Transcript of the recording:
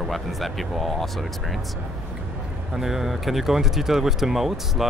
Weapons that people also experience. And can you go into detail with the modes?